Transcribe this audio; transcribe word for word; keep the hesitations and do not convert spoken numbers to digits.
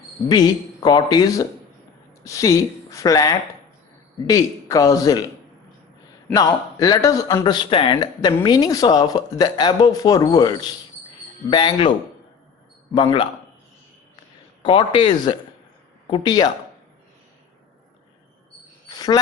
B. Cottage, C. Flat, D. Castle. Now let us understand the meanings of the above four words. Bungalow, Bangla, cottage, Kutia, flat.